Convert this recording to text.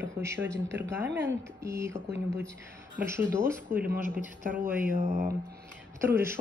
Еще один пергамент и какую-нибудь большую доску или, может быть, вторую решетку.